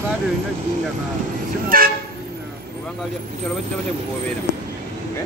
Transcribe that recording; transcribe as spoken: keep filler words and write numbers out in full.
Bado olina ogindaba. Kubanga ekyalo bakita batya gwe?